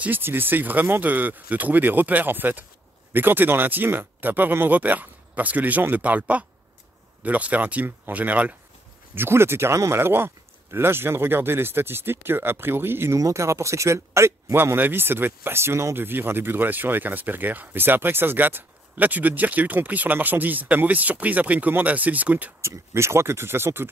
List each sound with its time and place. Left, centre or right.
0.0 s a man's voice: right
9.1 s a man's voice: right
13.1 s a man's voice: right
22.6 s speech: right